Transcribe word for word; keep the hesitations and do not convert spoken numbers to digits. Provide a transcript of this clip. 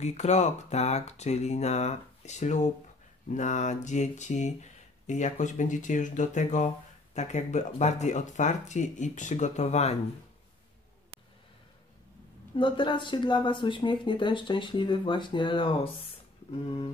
Krok, tak, czyli na ślub, na dzieci. Jakoś będziecie już do tego tak jakby bardziej otwarci i przygotowani. No teraz się dla Was uśmiechnie ten szczęśliwy właśnie los.